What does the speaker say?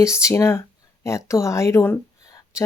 এসছি না, এত আয়রন।